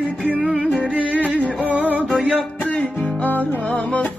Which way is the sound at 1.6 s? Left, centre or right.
Right.